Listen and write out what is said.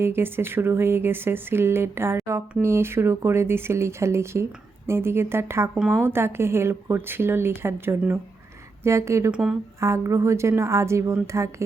গেছে, শুরু হয়ে গেছে, সিলেট আর চক নিয়ে শুরু করে দিছে লেখালেখি। এদিকে তার ঠাকুমাও তাকে হেল্প করছিল লেখার জন্য। যাক, এরকম আগ্রহ যেন আজীবন থাকে।